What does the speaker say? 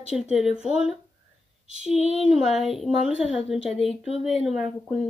Acel telefon și nu mai m-am lăsat atunci de YouTube, nu mai am făcut.